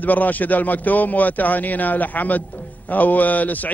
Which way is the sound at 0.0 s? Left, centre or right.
Left.